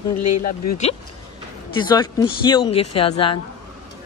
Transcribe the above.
Lila Bügel. Die sollten hier ungefähr sein.